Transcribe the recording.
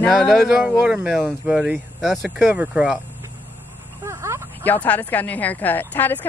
No, those aren't watermelons, buddy. That's a cover crop. You all, Titus got a new haircut. Titus, come.